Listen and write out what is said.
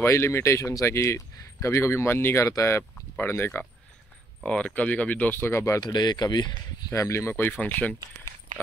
वही लिमिटेशंस है कि कभी कभी मन नहीं करता है पढ़ने का, और कभी कभी दोस्तों का बर्थडे, कभी फैमिली में कोई फंक्शन।